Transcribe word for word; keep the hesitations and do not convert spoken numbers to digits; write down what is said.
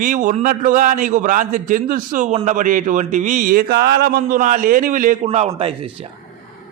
ఉన్నట్లుగా నీకు భ్రాంతి చెందుస్తూ ఉండబడేటువంటివి ఏ కాలమందున లేనివి లేకుండా ఉంటాయి శిష్య.